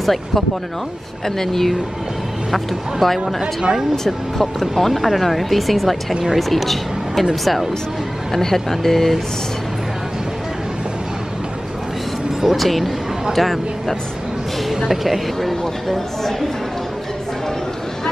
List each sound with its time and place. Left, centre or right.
0.0 s speech: centre
8.3 s speech: centre
12.4 s speech: centre
14.7 s speech: centre
15.6 s speech: centre